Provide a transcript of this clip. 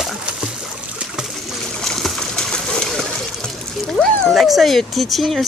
Alexa, you're teaching your